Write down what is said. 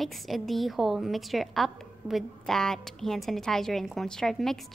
Mix the whole mixture up with that hand sanitizer and cornstarch mix.